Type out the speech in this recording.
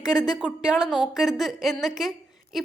കുട്ടികളെ നോക്കരുത് എന്നൊക്കെ.